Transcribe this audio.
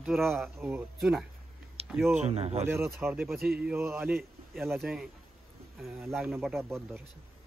र चुना यो घोलेर छर्दिएपछि यो अलि यसलाई चाहिँ लाग्नबाट बच्दो रहेछ।